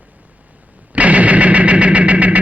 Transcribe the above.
(no speech)